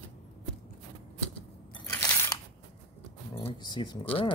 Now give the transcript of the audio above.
Well, we can see some garage.